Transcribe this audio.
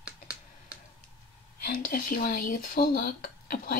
And if you want a youthful look, apply